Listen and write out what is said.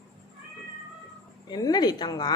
என்னடி தங்கம்?